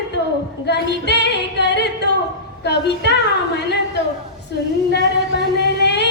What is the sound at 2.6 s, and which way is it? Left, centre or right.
Speech, left.